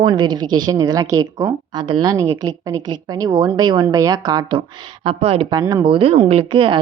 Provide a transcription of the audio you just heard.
Phone verification இதெல்லாம் கேட்கும். அதெல்லாம் நீங்கள் கிளிக் பண்ணி கிளிக் பண்ணி one by one பையாக காட்டும். அப்போ அப்படி பண்ணும்போது உங்களுக்கு.